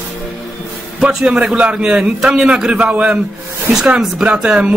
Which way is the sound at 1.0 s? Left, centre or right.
Centre.